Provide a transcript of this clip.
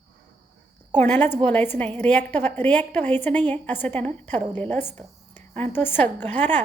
कोणालाच बोलायचं नाही, रिॲक्ट व्हायचं नाही आहे असं त्यानं ठरवलेलं असतं. आणि तो सगळा राग.